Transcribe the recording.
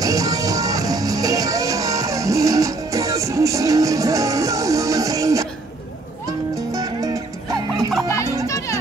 네 멋대로 중심이 돼. 너만 생각.